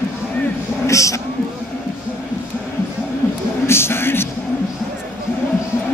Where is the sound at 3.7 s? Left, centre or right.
Left.